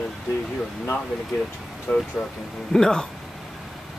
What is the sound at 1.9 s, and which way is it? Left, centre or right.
Speech, left.